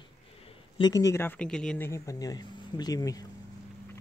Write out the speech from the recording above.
लेकिन ये ग्राफ्टिंग के लिए नहीं बने हुए, बिलीव मी।